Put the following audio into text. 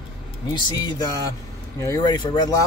You see the, you know, you're ready for Red Lobster.